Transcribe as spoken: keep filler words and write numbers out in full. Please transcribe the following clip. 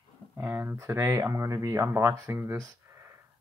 And today I'm going to be unboxing this.